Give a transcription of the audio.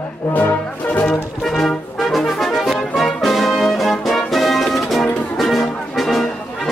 (no speech)